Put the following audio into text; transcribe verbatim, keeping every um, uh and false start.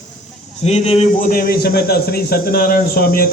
ಶ್ರೀದೇವಿ ಭೂದೇವಿ ಸಮೇತ ಶ್ರೀ ಸತ್ಯನಾರಾಯಣ ಸ್ವಾಮಿಯ.